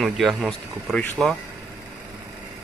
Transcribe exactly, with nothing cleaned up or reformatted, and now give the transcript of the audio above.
Діагностику пройшла.